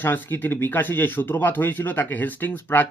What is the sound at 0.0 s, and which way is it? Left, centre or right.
Speech, left.